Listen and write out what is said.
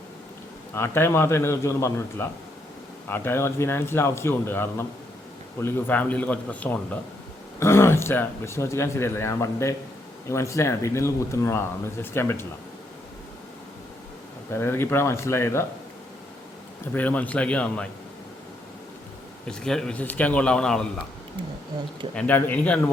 ആട്ടായി മാത്രം എന്നെ കുറിച്ചൊന്നും പറഞ്ഞിട്ടില്ല. ആട്ടായി കുറച്ച് ഫിനാൻഷ്യൽ ആവശ്യമുണ്ട്, കാരണം പുള്ളിക്ക് ഫാമിലിയിൽ കുറച്ച് പ്രശ്നമുണ്ട്. പക്ഷേ വിശ്വസിക്കാൻ ശരിയല്ല. ഞാൻ പണ്ടേ എനിക്ക് മനസ്സിലായാണ്, പിന്നിൽ കുത്തുന്നതാണ്, വിശ്വസിക്കാൻ പറ്റില്ല. പെരേരയ്ക്ക് ഇപ്പോഴാണ് മനസ്സിലായത്. പേര് മനസ്സിലാക്കിയത് നന്നായി. വിശ്വസിക്കാൻ കൊള്ളാവുന്ന ആളല്ല. ഓക്കെ. എനിക്ക്.